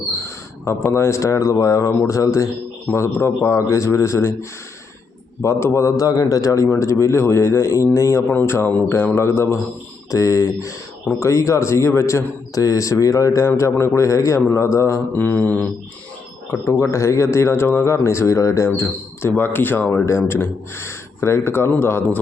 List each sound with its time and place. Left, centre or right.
0.6 s a man's voice: left
6.0 s a man's voice: left
6.7 s a man's voice: left
8.3 s a man's voice: left
10.1 s a man's voice: left
13.6 s a man's voice: left
15.1 s mantra: left
16.5 s a man's voice: left
20.1 s a man's voice: left